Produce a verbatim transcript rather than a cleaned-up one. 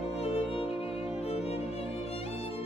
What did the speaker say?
(no speech)